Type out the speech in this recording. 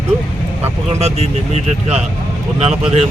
తప్పకుండా దీన్ని ఇమీడియట్గా ఒక నెల 15.